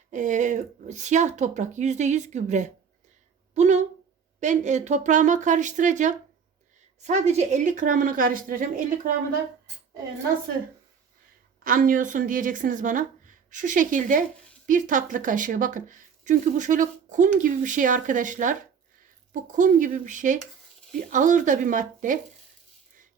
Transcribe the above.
Siyah toprak, %100 gübre. Bunu ben toprağıma karıştıracağım. Sadece 50 gramını karıştıracağım. 50 gramı da nasıl anlıyorsun diyeceksiniz bana. Şu şekilde bir tatlı kaşığı bakın. Çünkü bu şöyle kum gibi bir şey arkadaşlar. Bu kum gibi bir şey. Bir ağır da bir madde.